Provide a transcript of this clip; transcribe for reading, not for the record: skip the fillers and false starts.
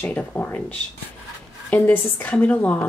Shade of orange. And this is coming along.